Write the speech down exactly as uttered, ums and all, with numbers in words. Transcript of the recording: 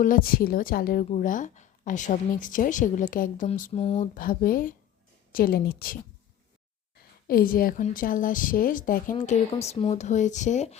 ছিল চালের গুঁড়া আর সব মিক্সচার, সেগুলোকে একদম স্মুথভাবে চেলে নিচ্ছি। এই যে এখন চালা শেষ, দেখেন কীরকম স্মুথ হয়েছে।